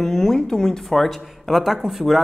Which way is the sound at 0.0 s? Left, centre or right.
Centre.